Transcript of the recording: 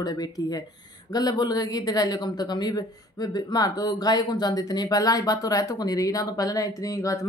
बैठी है। गले बोल के गीत गा लियो कम तो कम ही। म्हारे तो गाए कोन जांदे इतने, पहला ही बात तो रह तो कोनी रही ना, तो पहले ना इतनी गात।